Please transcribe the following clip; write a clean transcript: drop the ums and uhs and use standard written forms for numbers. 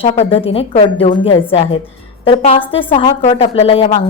अशा पद्धतीने कट देऊन घ्यायचे आहेत. तर 5 ते 6 कट आपल्याला या वांग.